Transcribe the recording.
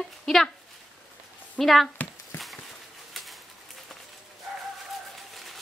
Mira. Mira.